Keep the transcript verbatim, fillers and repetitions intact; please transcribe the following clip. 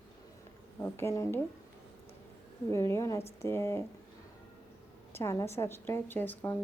ఓకేనండి, వీడియో నచ్చితే చాలా సబ్స్క్రైబ్ చేసుకోండి.